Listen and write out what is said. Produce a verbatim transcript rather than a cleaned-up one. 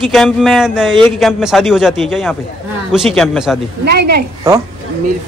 ही camp में एक ही camp में शादी हो जाती है क्या यहाँ पे? हाँ। उसी कैंप में शादी? नहीं नहीं। तो?